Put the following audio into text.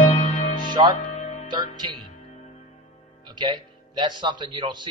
Sharp 13. Okay, that's something you don't see.